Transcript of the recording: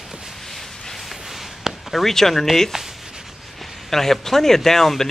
I reach underneath, and I have plenty of down beneath.